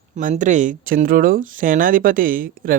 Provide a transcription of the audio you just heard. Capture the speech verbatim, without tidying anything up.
మంత్రి చంద్రుడు, సేనాధిపతి రవి.